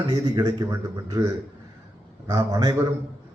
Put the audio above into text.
நீதி கிடைக்க வேண்டும் என்று நாம் அனைவரும்.